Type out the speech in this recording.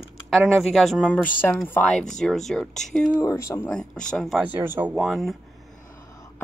I don't know if you guys remember 75002 or something, or 75001.